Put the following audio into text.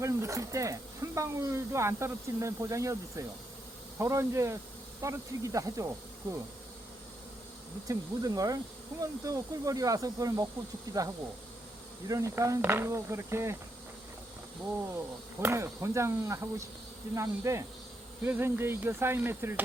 묻힐 때 한 방울도 안 떨어뜨리는 보장이 어디 있어요. 더러 이제 떨어뜨리기도 하죠. 그 묻은 걸. 그러면 또 꿀벌이 와서 그걸 먹고 죽기도 하고 이러니까 별로 그렇게 뭐 권장하고 싶진 않은데, 그래서 이제 이거 사이매트를.